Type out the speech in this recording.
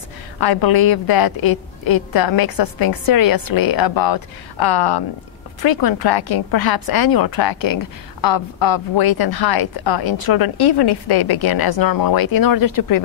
I believe that it makes us think seriously about frequent tracking, perhaps annual tracking of weight and height in children, even if they begin as normal weight, in order to prevent.